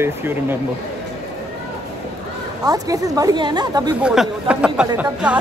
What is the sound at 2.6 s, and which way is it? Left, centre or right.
Speech, centre.